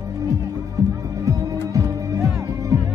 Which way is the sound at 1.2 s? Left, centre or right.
Right.